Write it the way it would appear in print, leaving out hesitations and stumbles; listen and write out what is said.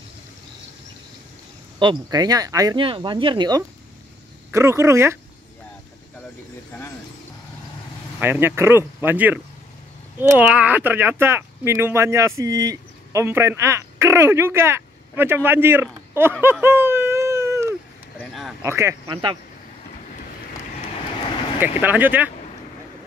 Om, kayaknya airnya banjir nih, Om. Keruh-keruh ya? Ya, tapi kalau di hilir sana airnya keruh, banjir. Wah, ternyata minumannya si Om Pren A keruh juga, macam banjir. Oh. Pren A. Oke, mantap. Oke, kita lanjut ya.